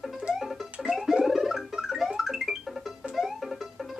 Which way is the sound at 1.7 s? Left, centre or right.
Centre.